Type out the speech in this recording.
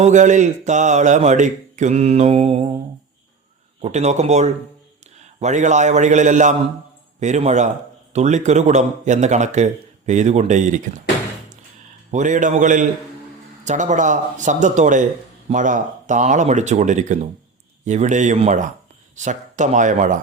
മുകളിൽ താളമടിക്കുന്നു. കുട്ടി നോക്കുമ്പോൾ വഴികളായ വഴികളിലെല്ലാം പെരുമഴ തുള്ളിക്കൊരു കുടം എന്ന കണക്ക് പെയ്തുകൊണ്ടേയിരിക്കുന്നു. പുരയുടെ മുകളിൽ ചടപട ശബ്ദത്തോടെ മഴ താളമടിച്ചുകൊണ്ടിരിക്കുന്നു. എവിടെയും മഴ, ശക്തമായ മഴ.